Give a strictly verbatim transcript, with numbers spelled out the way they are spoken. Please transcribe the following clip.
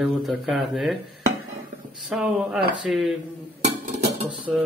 Udă carne sau alții o să.